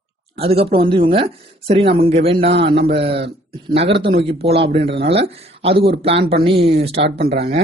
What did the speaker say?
அதுக்கப்புறம் வந்து இவங்க சரி நம்ம இங்கே வேண்டாம், நம்ம நகரத்தை நோக்கி போகலாம் அப்படின்றதுனால அதுக்கு ஒரு பிளான் பண்ணி ஸ்டார்ட் பண்றாங்க.